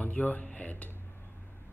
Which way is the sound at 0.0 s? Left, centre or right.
Left.